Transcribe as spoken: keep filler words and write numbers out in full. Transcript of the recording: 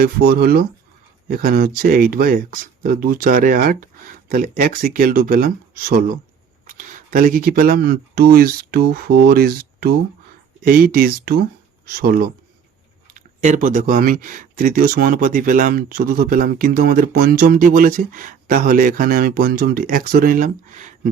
Four হলো, এখানে হচ্ছে eight by x. তাহলে দু চারে আট, তাহলে x equal to পেলাম ষোলো। তাহলে কী কী পেলাম? Two is to four is to eight is to ষোলো। এরপর দেখো, আমি তৃতীয় সমানুপাতি পেলাম, চতুর্থ পেলাম, কিন্তু আমাদের পঞ্চমটি বলেছে। তাহলে এখানে আমি পঞ্চমটি এক্স ধরে নিলাম।